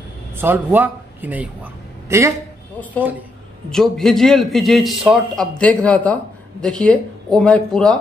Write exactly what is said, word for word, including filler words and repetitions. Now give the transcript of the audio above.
Solve हुआ कि नहीं हुआ। ठीक है दोस्तों, जो V G L V G H short आप देख रहा था, देखिए वो मैं पूरा।